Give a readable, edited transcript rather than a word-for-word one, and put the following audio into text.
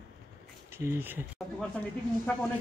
ठीक है। तुम्हारे समिति के मुखिया कौन है?